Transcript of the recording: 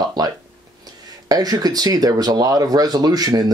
Uplight. As you could see, there was a lot of resolution in